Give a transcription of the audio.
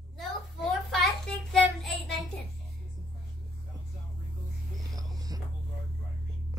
No, 4, 5, 6, 7, 8, 9, 10.